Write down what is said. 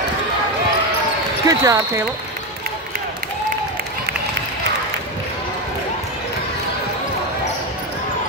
Good job, Caleb.